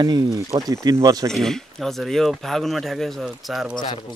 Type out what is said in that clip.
अनि कति 3 वर्ष कि हुन्? हजुर, यो फागुनमा ठ्याक्कै सर 4 वर्ष।